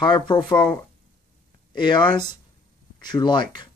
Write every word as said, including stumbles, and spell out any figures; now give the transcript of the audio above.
Higher profile A Is to like.